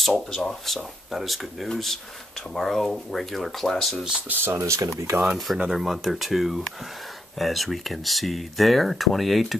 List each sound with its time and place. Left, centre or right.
0.0 s speech: centre
4.6 s speech: right
5.2 s speech: centre